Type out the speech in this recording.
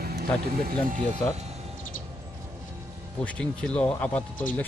13 battalion TSR posting ছিল আপাতত।